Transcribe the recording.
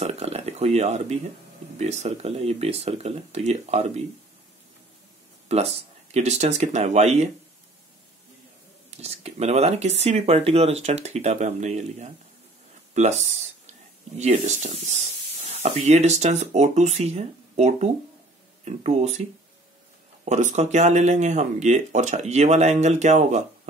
Circle है। देखो ये आर बी है, बेस सर्कल है, ये बेस सर्कल है, तो ये R B plus ये डिस्टेंस कितना है, वाई है। मैंने बताया ना किसी भी particular instant theta पे हमने ये लिया है, प्लस ये डिस्टेंस। अब ये distance O2C है, O2 into OC, और इसका क्या ले लेंगे हम ये, और अच्छा ये वाला एंगल क्या होगा?